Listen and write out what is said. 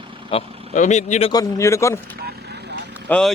เอา มีดอยู่ในก้น อยู่ในก้น เออ